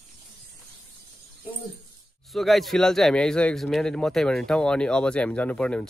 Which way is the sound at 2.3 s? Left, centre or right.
Centre.